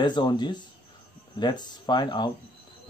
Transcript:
Based on this, let's find out.